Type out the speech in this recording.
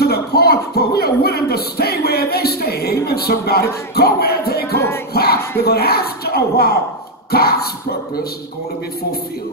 To the point where we are willing to stay where they stay. Amen, somebody. Go where they go. Why? Because after a while, God's purpose is going to be fulfilled.